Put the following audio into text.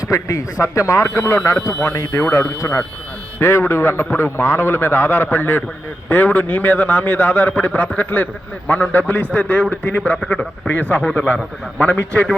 పెట్టి సత్య మార్గంలో నడచమని దేవుడు అడుగుతున్నాడు. దేవుడు అన్నప్పుడు మానవుల మీద ఆధారపడలేడు. దేవుడు నీ మీద నా మీద ఆధారపడి బ్రతకట్లేదు. మనం డబ్బులు ఇస్తే దేవుడు తిని బ్రతకడు. ప్రియ సహోదరులారా, మనం ఇచ్చేటువంటి